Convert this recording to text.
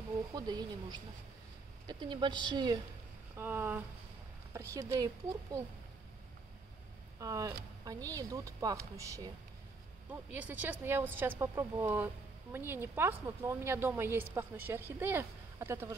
Ухода ей не нужно. Это небольшие орхидеи Purple. Они идут пахнущие. Ну, если честно, я вот сейчас попробовала, мне не пахнут, но у меня дома есть пахнущая орхидея от этого.